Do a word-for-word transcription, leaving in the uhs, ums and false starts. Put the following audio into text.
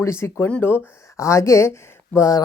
ಉಳಿಸಿಕೊಂಡು ಹಾಗೆ.